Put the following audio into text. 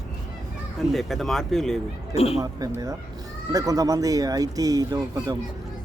అంతే, పెద్ద మార్పు ఏం లేదు. పెద్ద మార్పు ఏం లేదా? అంటే కొంతమంది ఐటీలో కొంచెం.